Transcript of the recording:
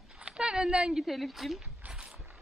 Sen önden git Elif'ciğim.